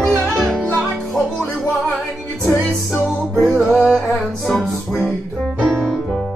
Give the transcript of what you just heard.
Blood like holy wine, you taste so bitter and so sweet.